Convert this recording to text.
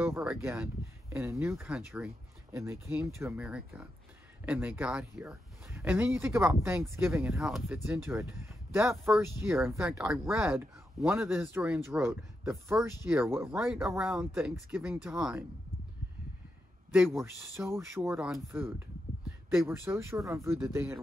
Over again in a new country, and they came to America and they got here. And then you think about Thanksgiving and how it fits into it. That first year, in fact, I read one of the historians wrote, the first year, right around Thanksgiving time, they were so short on food. They were so short on food that they had